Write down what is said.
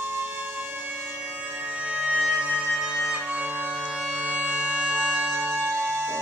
(no speech)